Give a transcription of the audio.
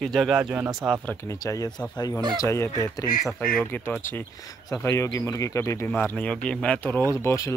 की जगह जो है ना साफ़ रखनी चाहिए, सफाई होनी चाहिए, बेहतरीन सफाई होगी तो अच्छी सफाई होगी, मुर्गी कभी बीमार नहीं होगी। मैं तो रोज़ बुरश।